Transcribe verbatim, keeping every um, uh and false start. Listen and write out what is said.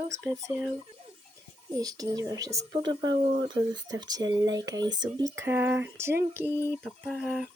Specjał. Jeśli Wam się spodobało, to zostawcie lajka i subika. Dzięki, pa pa!